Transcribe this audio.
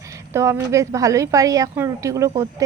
তো আমি বেশ ভালোই পারি এখন রুটিগুলো করতে।